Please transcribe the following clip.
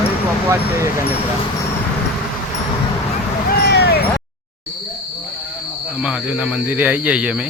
પોકવા જ જઈએ ગણેશરા. મહાદેવના મંદિરે આવી જઈએ અમે.